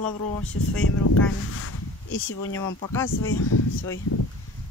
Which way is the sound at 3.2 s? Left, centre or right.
Left.